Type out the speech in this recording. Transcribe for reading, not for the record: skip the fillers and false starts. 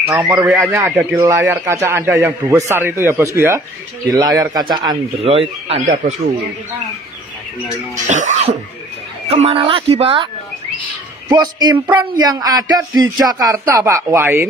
Nomor WA-nya ada di layar kaca Anda yang besar itu ya bosku ya. Di layar kaca Android Anda bosku. Kemana lagi Pak? Bos Impron yang ada di Jakarta Pak. Wah, ini.